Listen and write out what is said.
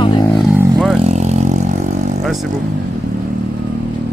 Ouais. Ouais, c'est beau.